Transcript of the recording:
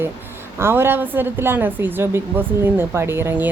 ആ ഒരു അവസരത്തിലാണ് സിജോ ബിഗ് ബോസിൽ നിന്ന് പടിയിറങ്ങിയത്.